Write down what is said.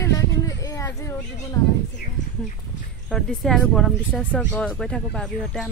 কিন্তু এই আজি ৰ'দ দিব নালাগিছিলে। ৰ'দ দিছে আৰু গৰম দিছে। চ' গৈ থাকোঁ বাবিহঁতে।